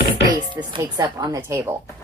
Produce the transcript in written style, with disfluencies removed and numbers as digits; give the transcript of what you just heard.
space this takes up on the table.